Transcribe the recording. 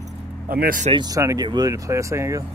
I missed Sage trying to get Willie to play a second ago.